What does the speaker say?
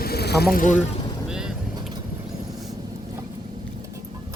கம்மங்கூழ்.